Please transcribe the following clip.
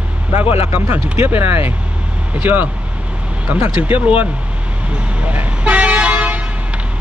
Đã gọi là cắm thẳng trực tiếp đây này. Thấy chưa? Cắm thẳng trực tiếp luôn.